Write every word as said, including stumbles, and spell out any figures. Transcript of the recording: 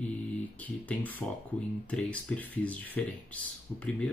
E que tem foco em três perfis diferentes. O primeiro